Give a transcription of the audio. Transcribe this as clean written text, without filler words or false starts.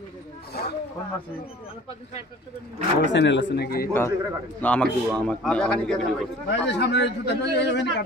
Channel আছে নাকি? না, আমাকে দিব, আমাকে ভিডিও করছে।